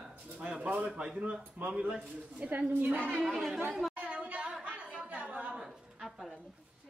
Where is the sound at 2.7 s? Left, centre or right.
Right.